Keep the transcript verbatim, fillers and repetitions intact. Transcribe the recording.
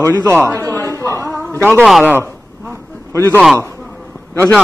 回去坐好。你刚刚坐好了，回去坐好。要下。